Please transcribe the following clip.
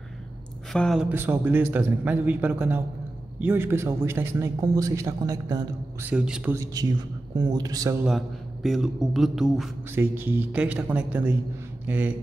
Fala pessoal, beleza? Trazendo aqui mais um vídeo para o canal. E hoje, pessoal, vou estar ensinando aí como você está conectando o seu dispositivo com outro celular pelo o Bluetooth. Você que quer estar conectando aí.